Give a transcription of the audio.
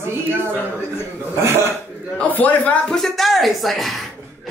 I'm 45 pushing 30. It's like.